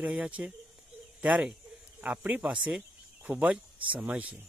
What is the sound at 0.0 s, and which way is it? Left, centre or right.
Speech, right.